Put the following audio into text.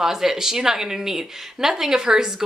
Closet. She's not gonna need, nothing of hers is